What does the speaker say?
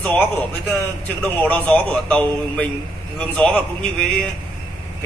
Gió của cái trên đồng hồ đo gió của tàu mình, hướng gió và cũng như cái.